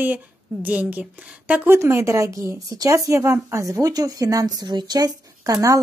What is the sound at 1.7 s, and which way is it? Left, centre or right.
Speech, right.